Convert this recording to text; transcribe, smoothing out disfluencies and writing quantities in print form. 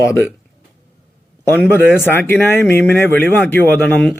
9. സാക്കിനായ മീമിനെ വെളിവാക്കി ഓതണം.